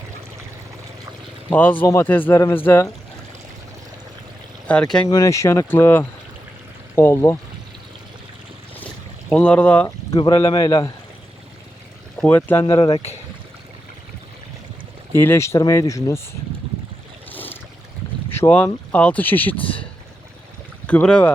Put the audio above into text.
Bazı domateslerimizde erken güneş yanıklığı oldu. Onları da gübrelemeyle kuvvetlendirerek iyileştirmeyi düşünüyoruz. Şu an 6 çeşit gübre.